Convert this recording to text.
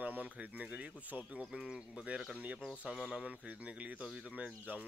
सामान खरीदने के लिए, कुछ शॉपिंग वॉपिंग वगैरह करनी है अपन को, सामान वामान खरीदने के लिए। तो अभी तो मैं जाऊँगा।